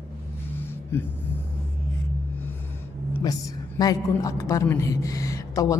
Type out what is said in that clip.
بس ما يكون أكبر من هيك. طول.